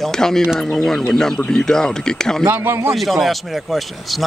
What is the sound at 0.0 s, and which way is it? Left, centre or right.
Speech, centre.